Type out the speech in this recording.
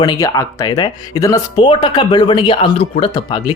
ಬೆಳವಣಿಗೆ ಆಗ್ತಾ ಇದೆ. ಇದನ್ನ ಸ್ಫೋಟಕ ಬೆಳವಣಿಗೆ ಅಂದ್ರೂ ಕೂಡ ತಪ್ಪಾಗ್ಲಿಕ್ಕೆ.